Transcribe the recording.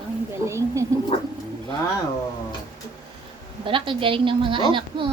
Ang galing. Diba? Oh. Barak, ang galing ng mga Oh. anak mo.